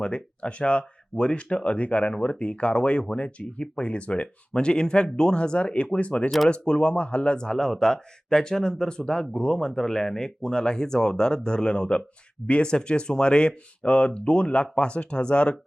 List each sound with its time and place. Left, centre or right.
0.0 s speech: left